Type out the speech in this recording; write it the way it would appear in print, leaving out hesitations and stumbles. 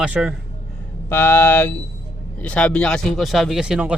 Sir. Pag sabi kasi nung